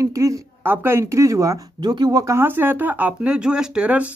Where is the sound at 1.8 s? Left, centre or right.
Right.